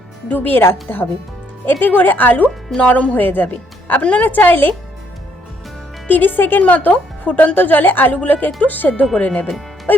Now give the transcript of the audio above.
ডুবিয়ে রাখতে হবে। এতে করে আলু নরম হয়ে যাবে। আপনারা চাইলে 30 সেকেন্ড মতো ফুটন্ত জলে আলুগুলোকে একটু সেদ্ধ করে নেবেন। ওই